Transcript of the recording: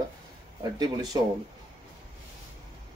അടിപൊളി ഷോൾ.